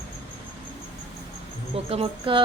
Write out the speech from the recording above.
ఒక మొక్క.